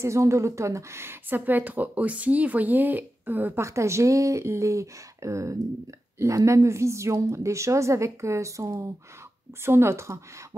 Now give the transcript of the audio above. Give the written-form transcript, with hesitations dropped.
Saison de l'automne. Ça peut être aussi, vous voyez, partager la même vision des choses avec son autre.